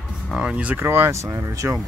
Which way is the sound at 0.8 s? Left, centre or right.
Right.